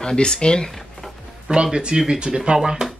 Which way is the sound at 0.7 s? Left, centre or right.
Centre.